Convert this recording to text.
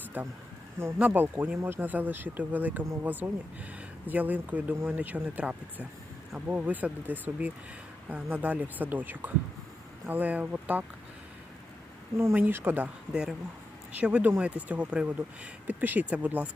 Там, ну, на балконі можна залишити у великому вазоні з ялинкою, думаю, нічого не трапиться. Або висадити собі надалі в садочок. Але отак, ну, мені шкода дерево. Що ви думаєте з цього приводу? Підпишіться, будь ласка.